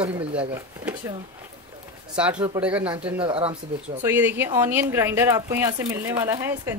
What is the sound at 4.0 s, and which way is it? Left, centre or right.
Speech, centre.